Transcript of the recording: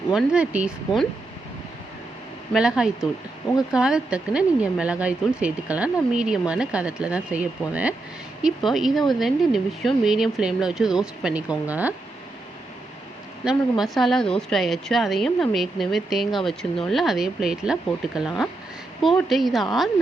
1.5 teaspoon மிளகாய்த்தூள். உங்கள் காரத்துக்குன்னு நீங்கள் மிளகாய்த்தூள் சேர்த்துக்கலாம். நான் மீடியமான காரத்தில் தான் செய்ய போகிறேன். இப்போ இதை ஒரு 2 நிமிஷம் மீடியம் ஃப்ளேமில் வச்சு ரோஸ்ட் பண்ணிக்கோங்க. நம்மளுக்கு மசாலா ரோஸ்ட் ஆயாச்சு. அதையும் நம்ம ஏற்கனவே தேங்காய் வச்சுருந்தோம்ல, அதே பிளேட்டில் போட்டுக்கலாம். போட்டு இதை ஆறுன